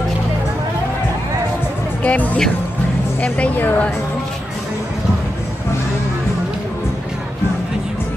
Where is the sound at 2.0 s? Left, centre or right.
Left.